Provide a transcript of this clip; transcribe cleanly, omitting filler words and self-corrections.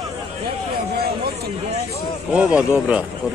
Ооба, добра.